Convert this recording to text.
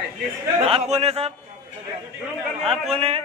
आप कौन है साहब? आप कौन है?